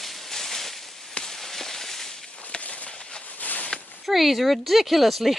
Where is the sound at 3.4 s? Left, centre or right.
Left.